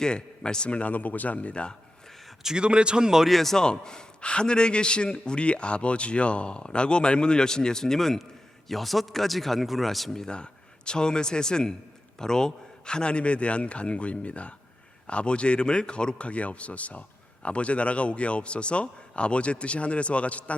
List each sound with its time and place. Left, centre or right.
0.0 s a man's voice: centre
2.6 s speech: right
3.2 s a man's voice: centre
3.6 s a man's voice: centre
10.2 s a man's voice: left